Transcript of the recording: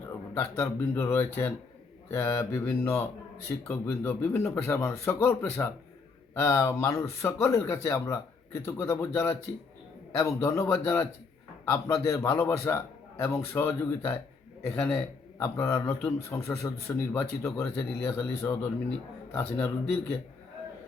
ডাক্তারবৃন্দ রয়েছেন, বিভিন্ন শিক্ষকবৃন্দ, বিভিন্ন পেশার মানুষ, সকল পেশার মানুষ, সকলের কাছে আমরা কৃতজ্ঞতাবোধ জানাচ্ছি এবং ধন্যবাদ জানাচ্ছি। আপনাদের ভালোবাসা এবং সহযোগিতায় এখানে আপনারা নতুন সংসদ সদস্য নির্বাচিত করেছেন ইলিয়াস আলী সহধর্মিনী তাহসিনা রুশদীরকে।